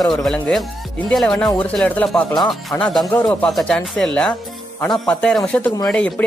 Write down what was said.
ஒரு விலங்கு. இந்தியாவில் வேணா ஒரு சில இடத்துல பார்க்கலாம், ஆனா கங்காருவை பார்க்க சான்ஸே இல்லை. ஆனா 10,000 வருஷத்துக்கு முன்னாடி எப்படி